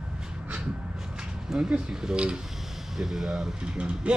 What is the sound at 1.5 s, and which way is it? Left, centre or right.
Speech, centre.